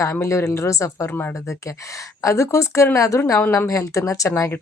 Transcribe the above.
ಫ್ಯಾಮಿಲಿಯವರೆಲ್ಲರೂ suffer ಮಾಡೋದಕ್ಕೆ. ಅದಕ್ಕೋಸ್ಕರನಾದರೂ ನಾವು ನಮ್ಮ ಹೆಲ್ತನ್ನು ಚೆನ್ನಾಗಿ.